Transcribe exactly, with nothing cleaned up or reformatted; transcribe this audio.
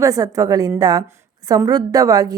ಜೀವಸತ್ವಗಳಿಂದ ಸಮೃದ್ಧವಾಗಿ.